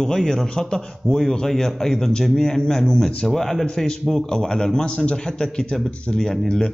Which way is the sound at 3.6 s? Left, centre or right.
Centre.